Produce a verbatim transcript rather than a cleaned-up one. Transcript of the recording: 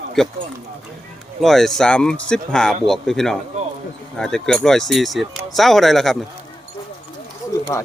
เกือบ ร้อยสามสิบห้าบวกเลยพี่น้อง อาจจะเกือบร้อยสี่สิบเศร้าเท่าไรล่ะครับนี่ ซื้อห้า